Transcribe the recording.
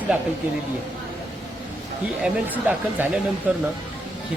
दाखल केलेली आहे. ही MLC दाखल झाल्यानंतरनं.